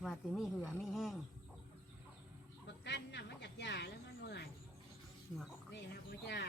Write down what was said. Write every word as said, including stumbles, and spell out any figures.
ว่าสิมีเหือมีแห้ง ประกันน่ะมันจากยาแล้วมันเมื่อย เนาะ แม่ครับบ่ยา